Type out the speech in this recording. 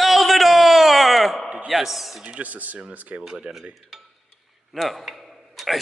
Salvador! Yes. Did you just assume this cable's identity? No. I